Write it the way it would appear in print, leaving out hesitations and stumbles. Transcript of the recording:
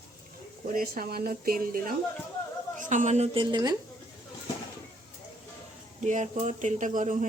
করে সামান্য তেল দিলাম, সামান্য তেল দেবেন। দেওয়ার পর তেলটা গরম হয়ে